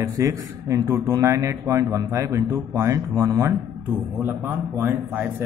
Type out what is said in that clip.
6 into 298.15 into 0.112 whole upon 0.57।